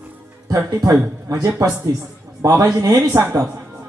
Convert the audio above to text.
35 म्हणजे 35. बाबाजी नेहमी सांगतात.